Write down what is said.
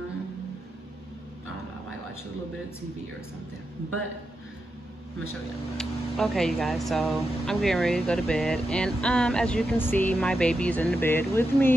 I don't know, I might watch a little bit of TV or something, but I'm gonna show you. Okay, you guys, so I'm getting ready to go to bed, and as you can see, my baby's in the bed with me.